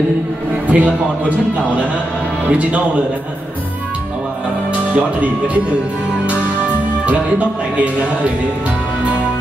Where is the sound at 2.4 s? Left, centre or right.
Right.